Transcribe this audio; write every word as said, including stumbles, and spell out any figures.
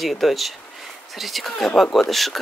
Дочь. Смотрите, какая погода шикарная.